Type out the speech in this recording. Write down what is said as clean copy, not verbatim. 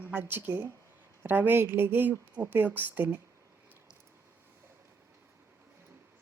ಮಜ್ಜಿಗೆ ರವೆ ಇಡ್ಲಿಗೆ ಉಪಯೋಗಿಸ್ತೀನಿ.